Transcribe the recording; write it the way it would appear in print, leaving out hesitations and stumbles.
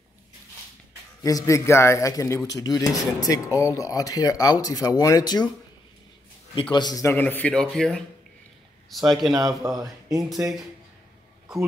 This big guy, I can be able to do this and take all the hot air out if I wanted to, because it's not going to fit up here. So I can have intake, cool.